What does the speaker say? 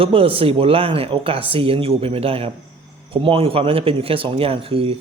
เปิด 4 บนล่างเนี่ยโอกาส 4 ยังอยู่เป็นไปได้ครับ ผมมองอยู่ความน่าจะเป็นอยู่แค่ 2 อย่างคือ